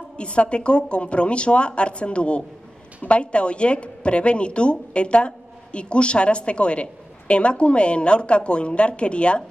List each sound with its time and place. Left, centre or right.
0.2 s a woman's voice: left